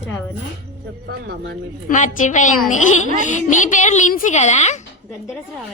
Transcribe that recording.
మర్చిపోయింది. నీ పేరు లిన్సీ కదా? గద్దల.